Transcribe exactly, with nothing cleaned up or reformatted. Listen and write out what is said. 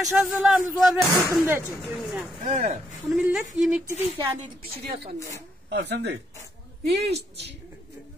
Hazırlandı zor ve kızım diyecek önüne. He. Bunu millet yemekçi değil kendi edip pişiriyor sanıyor. Abi sen değil. Hiç.